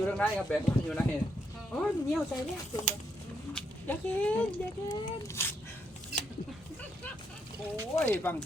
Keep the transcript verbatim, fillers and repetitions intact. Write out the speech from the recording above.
อยู่ทางไหนครับแบงค์อยู่ไหนโอ้ยมันเหี่ยวใจแล้ว อยากกินอยากกิน โอ้ยฟัง